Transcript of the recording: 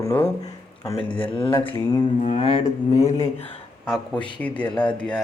ಆಮೇಲೆ ಇದೆಲ್ಲ ಕ್ಲೀನ್ ಮಾಡಿದ ಮೇಲೆ ಆ ಖುಷಿ ಇದೆಯಲ್ಲ, ಅದು.